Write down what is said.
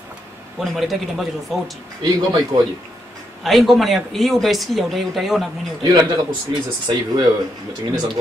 Kwa hiyo nimeletea kitu ambacho tofauti. Hii ngoma ikoje? Hii ngoma ni hii utaisikia, utaiona mwenyewe. Yule anataka kusikiliza sasa hivi, wewe umetengeneza ngoma.